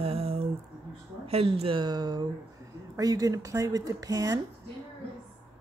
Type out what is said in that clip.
Hello. Hello. Are you going to play with the pen?